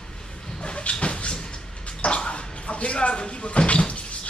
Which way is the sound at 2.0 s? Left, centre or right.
Left.